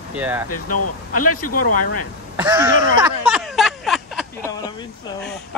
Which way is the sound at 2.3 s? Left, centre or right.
Centre.